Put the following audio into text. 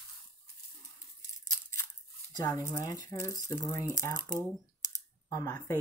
Jolly Ranchers, the green apple are my favorite.